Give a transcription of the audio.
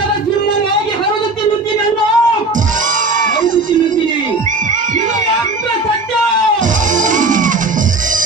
ಸಿಂಹವಾಗಿ ಹರಿದು ತಿನ್ನುತ್ತೀನಿ ಅಣ್ಣ, ಹರಿದು ತಿನ್ನುತ್ತೀನಿ. ಇದು ಮಾತ್ರ ಸತ್ಯ.